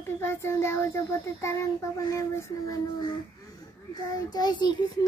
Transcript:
Jai Jai Shrikrishna.